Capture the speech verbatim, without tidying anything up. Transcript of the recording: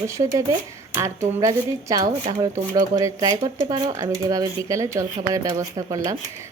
অবশ্যই দেবে। আর তোমরা যদি চাও তাহলে তোমরাও ঘরে ট্রাই করতে পারো, আমি যেভাবে বিকালে জলখাবারের ব্যবস্থা করলাম।